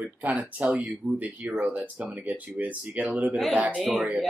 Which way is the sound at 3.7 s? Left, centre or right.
Centre.